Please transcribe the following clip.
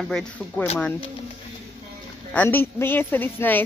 Bread for go, man. And this, me say this nice.